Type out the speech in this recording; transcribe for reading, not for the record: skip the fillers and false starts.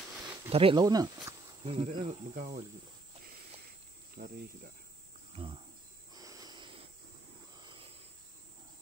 Tarik lauk nak. Mana dia begau lagi. Lari tidak. Ha.